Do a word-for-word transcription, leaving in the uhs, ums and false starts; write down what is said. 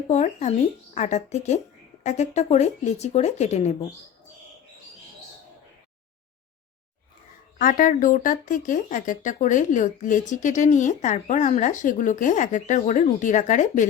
এরপর আমি আটার থেকে এক একটা করে লেচি করে কেটে নেব। আটার ডোটার থেকে এক একটা করে লেচি কেটে নিয়ে তারপর আমরা সেগুলোকে এক একটা করে রুটির আকারে বেলে।